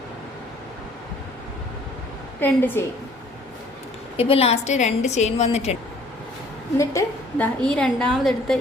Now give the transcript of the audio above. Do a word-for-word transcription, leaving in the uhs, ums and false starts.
രണ്ട് ചെയിൻ. ഇപ്പോൾ ലാസ്റ്റ് രണ്ട് ചെയിൻ വന്നിട്ടുണ്ട്. എന്നിട്ട് ദാ ഈ രണ്ടാമതെടുത്ത.